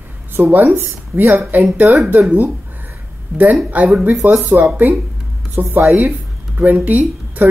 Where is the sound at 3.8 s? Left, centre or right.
Right.